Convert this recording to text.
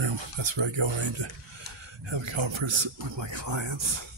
That's where I go when I need to have a conference with my clients.